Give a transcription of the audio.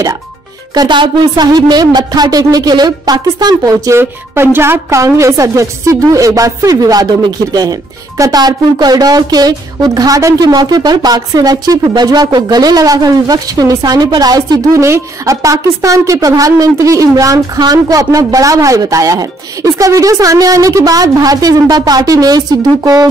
करतारपुर साहिब में मत्था टेकने के लिए पाकिस्तान पहुंचे पंजाब कांग्रेस अध्यक्ष सिद्धू एक बार फिर विवादों में घिर गए हैं। करतारपुर कॉरिडोर के उद्घाटन के मौके पर पाक सेना चीफ बजवा को गले लगाकर विपक्ष के निशाने पर आए सिद्धू ने अब पाकिस्तान के प्रधानमंत्री इमरान खान को अपना बड़ा भाई बताया है। इसका वीडियो सामने आने के बाद भारतीय जनता पार्टी ने सिद्धू को